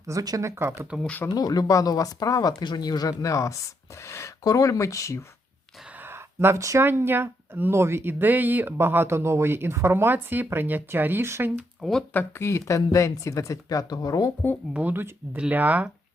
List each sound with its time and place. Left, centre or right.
0.1 s speech: right
0.5 s speech: right
1.3 s speech: left
6.0 s a sound: right
6.8 s speech: right
11.8 s speech: centre
12.1 s speech: left
14.7 s speech: right